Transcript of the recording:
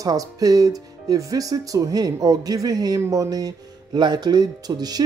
Has paid a visit to him or given him money likely to the.